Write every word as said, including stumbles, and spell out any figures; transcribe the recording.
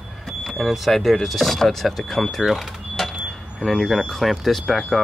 And inside there, there's the studs have to come through. And then you're gonna clamp this back up.